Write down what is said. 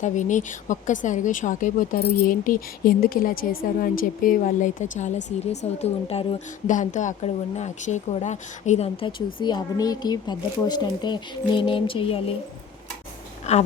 విని ఒక్కసారిగా షాక్ అయిపోతారు. ఏంటి, ఎందుకు ఇలా చేశారు అని చెప్పి వాళ్ళైతే చాలా సీరియస్ అవుతూ ఉంటారు. దాంతో అక్కడ ఉన్న అక్షయ్ కూడా ఇదంతా చూసి, అవనీకి పెద్ద పోస్ట్ అంటే నేనేం చెయ్యాలి?